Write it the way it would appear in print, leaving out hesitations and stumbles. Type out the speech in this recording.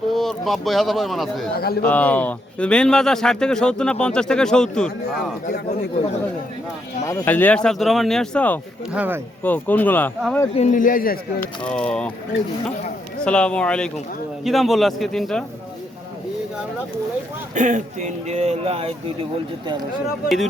90,000 পরিমাণ আছে। ও, কিন্তু মেন বাজার 60 থেকে 70 না 50 থেকে 70? নিয়ে আসছো আব্দুর রহমান, নিয়ে আসছো? হ্যাঁ ভাই। কোনগুলা? আমরা তিন নিলে আইছি আজকে। ও, সালামু আলাইকুম। কি দাম বললো আজকে তিনটা? তিনটে দুটো বলছে 1300। এই।